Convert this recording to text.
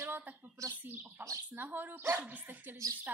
Tak poprosím o palec nahoru, pokud byste chtěli dostat.